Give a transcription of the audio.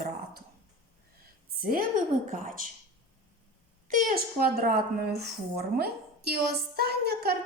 Це вимикач теж квадратної форми. І остання картинка.